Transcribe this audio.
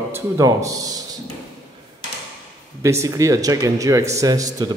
Two doors. Basically a Jack and Jill access to the